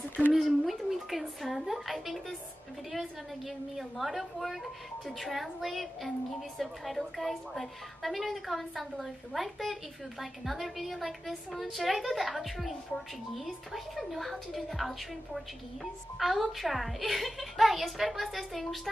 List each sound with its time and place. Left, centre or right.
0.5 s a woman's voice: centre